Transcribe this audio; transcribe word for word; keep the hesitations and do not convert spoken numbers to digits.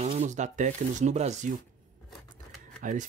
Anos da Technos no Brasil. Aí eles